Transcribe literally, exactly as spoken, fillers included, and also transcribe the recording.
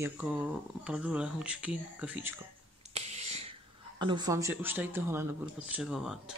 Jako opravdu lehoučký kafíčko. A doufám, že už tady tohle nebudu potřebovat.